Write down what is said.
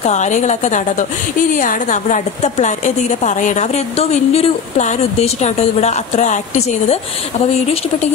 കാര്യങ്ങളൊക്കെ നടന്നു. ഇനിയാണ് നമ്മുടെ അടുത്ത പ്ലാൻ എന്നിങ്ങനെ പറയണം. അവരെന്തോ വലിയൊരു പ്ലാൻ ഉദ്ദേശിച്ചിട്ടാണ് ഇവിടെ അത്ര ആക്ട് ചെയ്യുന്നത്. അപ്പോൾ വീഡിയോ ഇഷ്ടപ്പെട്ടെങ്കിൽ.